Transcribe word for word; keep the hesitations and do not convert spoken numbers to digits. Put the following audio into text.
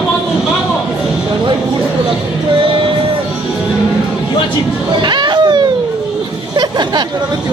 Vamos, vamos.